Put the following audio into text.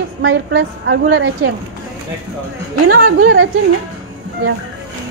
My place Alguler Eceng. You know Alguler Eceng ya? Yeah.